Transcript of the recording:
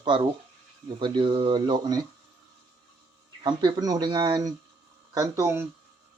Separuh daripada log ni. Hampir penuh dengan kantung.